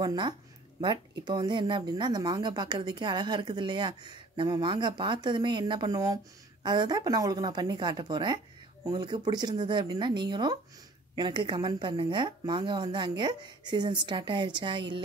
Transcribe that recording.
ஒன்றா. பட் இப்போ வந்து என்ன அப்படின்னா, அந்த மாங்காய் பார்க்குறதுக்கே அழகாக இருக்குது இல்லையா? நம்ம மாங்காய் பார்த்ததுமே என்ன பண்ணுவோம், அதை தான் இப்போ நான் உங்களுக்கு பண்ணி காட்ட போகிறேன். உங்களுக்கு பிடிச்சிருந்தது அப்படின்னா நீங்களும் எனக்கு கமெண்ட் பண்ணுங்கள். மாங்காய் வந்து அங்கே சீசன் ஸ்டார்ட் ஆயிடுச்சா இல்லை.